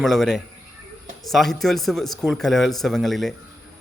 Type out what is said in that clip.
ഉള്ളവരെ, സാഹിത്യോത്സവ് സ്കൂൾ കലോത്സവങ്ങളിലെ